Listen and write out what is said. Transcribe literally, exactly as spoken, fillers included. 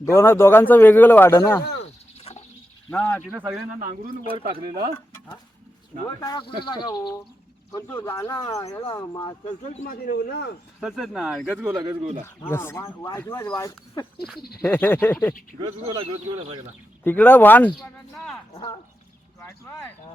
दोन दोघांचं वेगवेगळं वाढ ना. ना तिने सगळ्यांना नांगरून वर टाकलेला. वर टाका, कुठे टाका हो, पण तो झाला ह्याला मा- सलसलत माती नव्ह ना. तसंच नाही, गजगोला गजगोला. हा, वा- वाच वाच वाच. गजगोला गजगोला सगळा. तिकडं वाण.